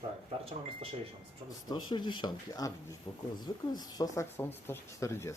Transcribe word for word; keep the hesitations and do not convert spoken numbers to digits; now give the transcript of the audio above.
Tak, tarczę mamy sto sześćdziesiąt, z przodu sto sześćdziesiąt, a widzisz, bo zwykle w szosach są sto czterdzieści.